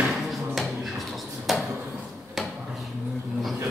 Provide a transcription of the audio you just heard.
Можно было ее сейчас поставить. Блин, ну это уже.